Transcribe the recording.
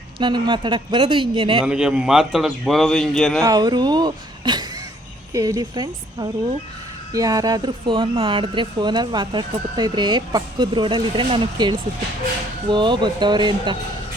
ನನಗೆ ಮಾತಾಡಕ್ಕೆ ಬರೋದು ಹಿಂಗೇನೆ. ನನಗೆ ಮಾತಾಡಕ್ಕೆ ಬರೋದು ಹಿಂಗೇನೆ. ಅವರು ಕೇಳಿ ಫ್ರೆಂಡ್ಸ್, ಅವರು ಯಾರಾದರೂ ಫೋನ್ ಮಾಡಿದ್ರೆ, ಫೋನಲ್ಲಿ ಮಾತಾಡ್ಕೊಬತ್ತಾ ಇದ್ರೆ, ಪಕ್ಕದ ರೋಡಲ್ಲಿದ್ದರೆ ನನಗೆ ಕೇಳಿಸುತ್ತೆ, ಓ ಬತ್ತವ್ರೆ ಅಂತ.